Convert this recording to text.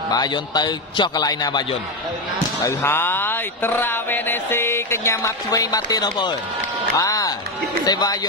បាទយន្តទៅចុះកន្លែងណាបាទយន្តទៅហើយត្រាវេណេស៊ីកញ្ញាម៉ាត់ឆ្វេងបាទទៀតបងប្អូនបាទសេវាយ។